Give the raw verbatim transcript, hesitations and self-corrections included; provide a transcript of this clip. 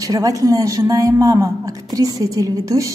Очаровательная жена и мама, актриса и телеведущая.